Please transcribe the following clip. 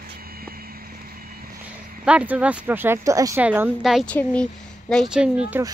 Bardzo was proszę, jak to Echelon, dajcie mi troszkę.